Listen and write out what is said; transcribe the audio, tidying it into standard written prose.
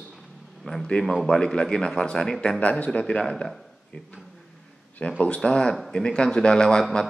Nanti mau balik lagi nafar sani, tendanya sudah tidak ada. Gitu. Saya, Pak Ustadz, ini kan sudah lewat.